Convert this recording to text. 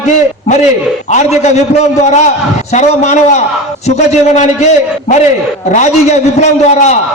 మరి ఆర్థిక విప్లవం ద్వారా సర్వమానవ సుఖ జీవనానికి, మరి రాజకీయ విప్లవం ద్వారా.